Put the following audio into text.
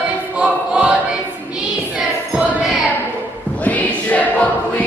Походить місяць по небу, кличе, покличе.